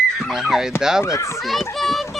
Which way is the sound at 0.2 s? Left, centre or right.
Centre.